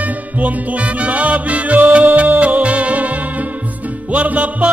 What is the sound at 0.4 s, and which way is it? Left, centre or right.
Music, right.